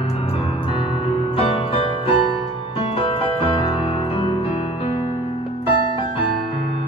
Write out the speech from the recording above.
(no speech)